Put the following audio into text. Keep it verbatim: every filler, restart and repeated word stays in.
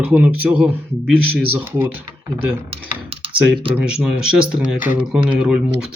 Рахунок цього більший заход іде цієї проміжної шестерні, яка виконує роль муфти.